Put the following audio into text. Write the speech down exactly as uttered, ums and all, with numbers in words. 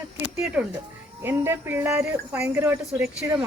കിട്ടിയിട്ടുണ്ട്. എന്റെ പിള്ളേർ ഭയങ്കരമായിട്ട് സുരക്ഷിതമാണ്.